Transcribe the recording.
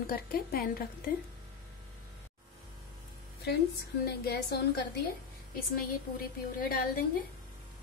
करके पैन रखते हैं। फ्रेंड्स, हमने गैस ऑन कर दिए। इसमें ये पूरी प्यूरे डाल देंगे।